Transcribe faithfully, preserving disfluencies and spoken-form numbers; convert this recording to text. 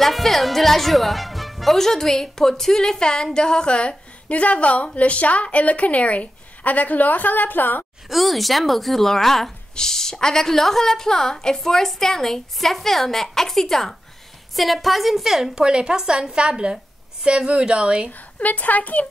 La film de la jour. Aujourd'hui, pour tous les fans de horreur, nous avons Le Chat et le Canari avec Laura Laplante. Ouh, j'aime beaucoup Laura. Chut, avec Laura Laplante et Forrest Stanley, ce film est excitant. Ce n'est pas un film pour les personnes faibles. C'est vous, Dolly. Mais taquine.